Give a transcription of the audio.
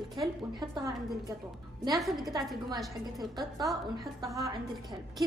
الكلب ونحطها عند القطوة، ناخذ قطعة القماش حقت القطة ونحطها عند الكلب.